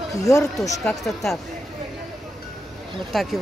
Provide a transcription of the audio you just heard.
Йортуш, как-то так. Вот так его.